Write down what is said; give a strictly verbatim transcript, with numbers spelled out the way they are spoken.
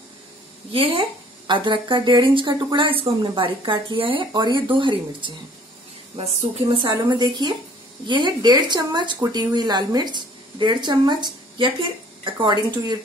ये है अदरक का डेढ़ इंच का टुकड़ा, इसको हमने बारीक काट लिया है। और ये दो हरी मिर्चें हैं। बस सूखे मसालों में देखिए, ये है डेढ़ चम्मच कुटी हुई लाल मिर्च, डेढ़ चम्मच या फिर according to your.